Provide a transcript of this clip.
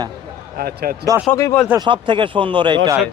আচ্ছা আচ্ছা, দর্শকই বলছে সব থেকে সুন্দর এইটাই।